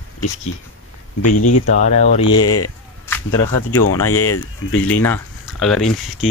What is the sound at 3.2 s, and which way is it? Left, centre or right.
Speech, left.